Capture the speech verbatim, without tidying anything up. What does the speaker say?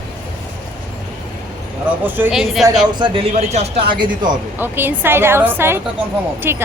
আর অবশ্যই inside outside delivery চার্জটা আগে দিতে হবে। ওকে, inside outside confirm হবে। ঠিক।